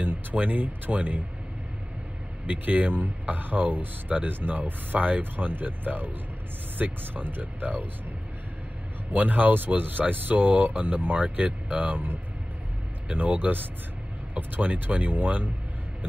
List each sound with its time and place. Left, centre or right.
0.0 s speech: right
2.4 s speech: right
9.1 s speech: right
14.6 s speech: right